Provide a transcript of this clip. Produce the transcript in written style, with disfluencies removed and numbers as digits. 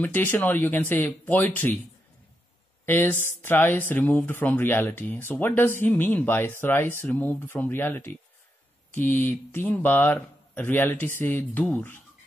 Imitation, or you can say poetry, is thrice removed from reality. So what does he mean by thrice removed from reality? कि तीन बार reality से दूर।